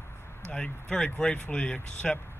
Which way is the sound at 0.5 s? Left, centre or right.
Centre.